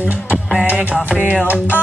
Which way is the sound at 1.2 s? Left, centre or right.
Right.